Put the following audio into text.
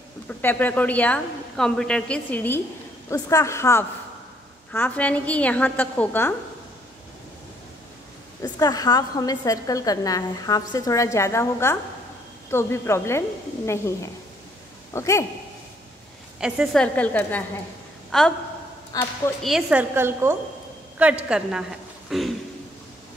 Tape record या computer की CD, उसका हाफ यानी कि यहाँ तक होगा, उसका हाफ हमें सर्कल करना है। हाफ से थोड़ा ज़्यादा होगा तो भी प्रॉब्लम नहीं है। ओके, ऐसे सर्कल करना है। अब आपको ये सर्कल को कट करना है।